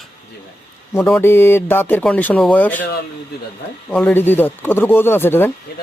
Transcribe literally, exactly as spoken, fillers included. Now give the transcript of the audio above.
জি ভাই। মোটামুটি দাঁতের কন্ডিশন বা বয়স? এটা অলরেডি দুই দাঁত ভাই। অলরেডি দুই দাঁত। কতটুকু ওজন আছে এটা দেন? এটা।